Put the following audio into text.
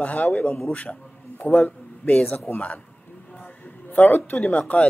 Bahawe bamurusha kuba beza ku Mana. Fa'udtu.